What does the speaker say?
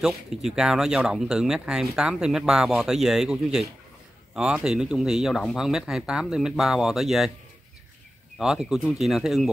Chút thì chiều cao nó dao động từ 1m28 tới 1m3 bò tới về cô chú chị. Đó thì nói chung thì dao động khoảng 1m28 tới 1m3 bò tới về. Đó thì cô chú chị nào thấy ưng.